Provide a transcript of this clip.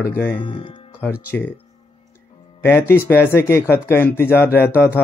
गए हैं खर्चे। 35 पैसे के खत का इंतजार रहता था।